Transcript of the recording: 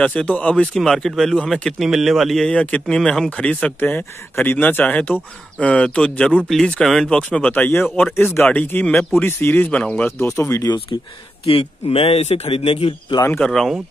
से। तो अब इसकी मार्केट वैल्यू हमें कितनी मिलने वाली है या कितनी में हम खरीद सकते हैं, खरीदना चाहें तो ज़रूर please comment box में बताइए। और इस गाड़ी की मैं पूरी सीरीज बनाऊंगा दोस्तों वीडियोस की, कि मैं इसे खरीदने की प्लान कर रहा हूं।